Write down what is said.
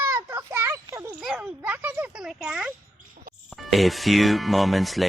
তোকে দেখা যাচ্ছে না কেন? A few moments later.